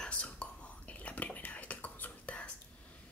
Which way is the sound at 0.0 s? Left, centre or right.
Centre.